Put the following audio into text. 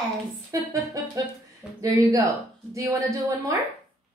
There you go. Do you want to do one more?